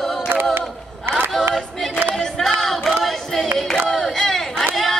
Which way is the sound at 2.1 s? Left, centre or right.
Centre.